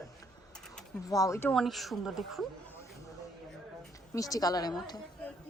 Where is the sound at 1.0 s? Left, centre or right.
Left.